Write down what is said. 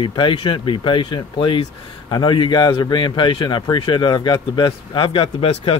Be patient, be patient, please. I know you guys are being patient. I appreciate it. I've got the best customer.